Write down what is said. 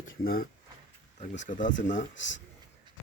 На, так би сказати, на.